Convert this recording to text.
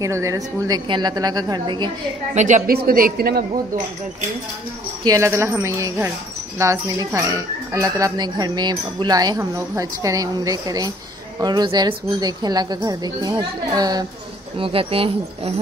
रोज़े रसूल देखें, अल्लाह ताला का घर देखें। मैं जब भी इसको देखती हूँ ना, मैं बहुत दुआ करती हूँ कि अल्लाह ताला हमें ये घर लाज़मी दिखाए, अल्लाह ताला अपने घर में बुलाए, हम लोग हज करें, उम्रे करें और रोज़े रसूल देखें, अल्लाह का घर देखें। हज वो कहते हैं।